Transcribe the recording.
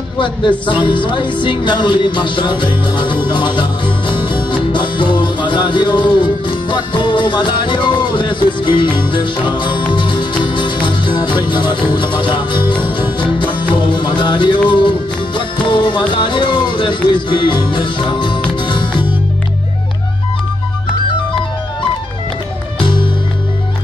When the sun is rising early, Masha, Whack for my daddy-o, whack for my daddy-o, there's whiskey in the jar. Whack for my daddy-o, whack for my daddy-o, there's whiskey in the jar.